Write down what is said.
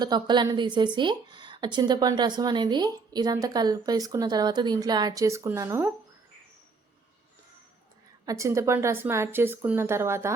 తొక్కలన్నీ తీసేసి ఆ చింతపండు రసం అనేది ఇదంతా కలిపేసుకున్న తర్వాత దీంట్లో యాడ్ చేసుకున్నాను. ఆ చింతపండు రసం యాడ్ చేసుకున్న తర్వాత.